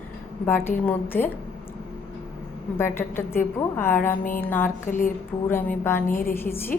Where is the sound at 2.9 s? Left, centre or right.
Centre.